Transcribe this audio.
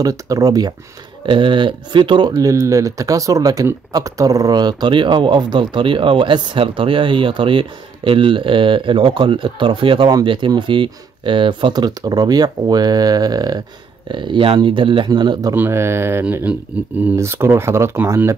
الربيع. في طرق للتكاثر، لكن أكتر طريقة وأفضل طريقة وأسهل طريقة هي طريق العقل الطرفية. طبعا بيتم في فترة الربيع، و يعني ده اللي إحنا نقدر نذكره لحضراتكم عن.